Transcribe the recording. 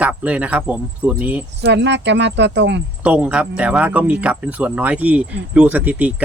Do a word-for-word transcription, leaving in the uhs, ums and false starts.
กลับเลยนะครับผมสูตรนี้ ส่วนมากจะมาตัวตรง ตรงครับ แต่ว่าก็มีกลับเป็นส่วนน้อยที่ดูสถิติ